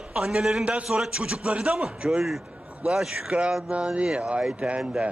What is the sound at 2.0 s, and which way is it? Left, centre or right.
A man's voice, centre.